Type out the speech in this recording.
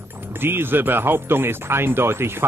Diese Behauptung ist eindeutig falsch.